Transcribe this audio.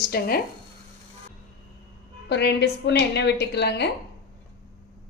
வச்சுட்டேங்க. ஒரு 2 ஸ்பூன் எண்ணெய் விட்டுக்கலாங்க.